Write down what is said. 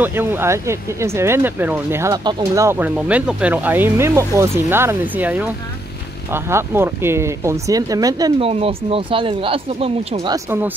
A ver qué se vende, pero dejar la papa a un lado por el momento, pero ahí mismo cocinar, decía yo. Ajá, porque conscientemente no sale el gasto, pues mucho gasto, no.